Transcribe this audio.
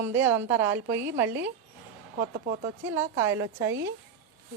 ఉంది, అదంతా రాలిపోయి మళ్ళీ కొత్త పూత వచ్చి ఇలా కాయలు వచ్చాయి.